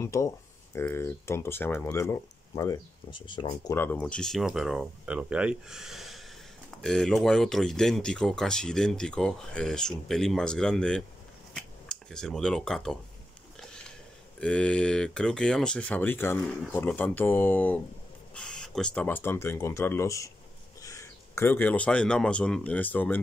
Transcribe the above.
Tonto se llama el modelo, ¿vale? No sé, se lo han curado muchísimo, pero es lo que hay. Luego hay otro idéntico, casi idéntico, es un pelín más grande, que es el modelo Kato. Creo que ya no se fabrican, por lo tanto cuesta bastante encontrarlos. Creo que los hay en Amazon en este momento.